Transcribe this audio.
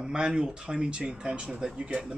Manual timing chain tensioner that you get in the